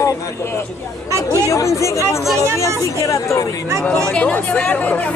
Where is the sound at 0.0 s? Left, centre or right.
Left.